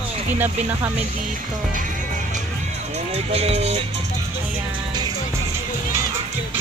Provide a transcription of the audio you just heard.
Ginabi na kami dito. Ayan.